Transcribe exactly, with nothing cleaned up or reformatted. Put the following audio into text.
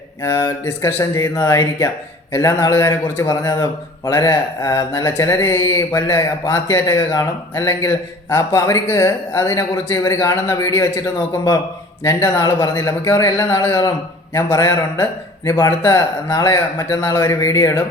Discussion ചെയ്യുന്നതായിരിക്കാം. എല്ലാ നാളുകാരെ കുറിച്ച് പറഞ്ഞതും വളരെ ആ, നല്ല. ചിലർ ഈ വല്ല ആദ്യമായിട്ടൊക്കെ കാണും, അല്ലെങ്കിൽ അപ്പോൾ അവർക്ക് അതിനെക്കുറിച്ച് ഇവർ കാണുന്ന വീഡിയോ വെച്ചിട്ട് നോക്കുമ്പോൾ എന്റെ നാൾ പറഞ്ഞില്ല. മിക്കവാറും എല്ലാ നാളുകളും ഞാൻ പറയാറുണ്ട്. ഇനിയിപ്പോൾ അടുത്ത നാളെ മറ്റന്നാളെ ഒരു വീഡിയോ ഇടും.